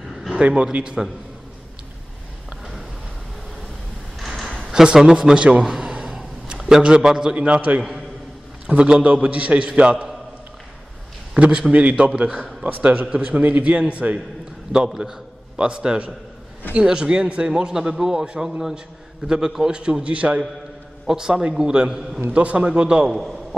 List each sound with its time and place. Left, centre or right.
0.4 s a man's voice: right
4.2 s a sound: centre
4.6 s a man's voice: centre
5.7 s a sound: centre
7.3 s a man's voice: right
11.3 s a man's voice: right
14.9 s a man's voice: centre
15.5 s a man's voice: centre
21.1 s a man's voice: centre